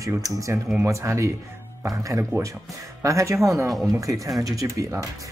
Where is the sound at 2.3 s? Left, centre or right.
Right.